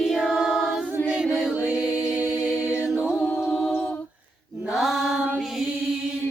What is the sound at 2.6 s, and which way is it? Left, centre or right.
A capella, right.